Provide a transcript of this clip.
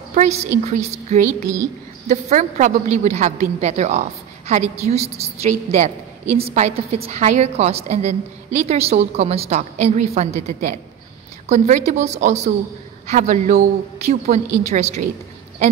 Price increased greatly, the firm probably would have been better off had it used straight debt in spite of its higher cost and then later sold common stock and refunded the debt. Convertibles also have a low coupon interest rate.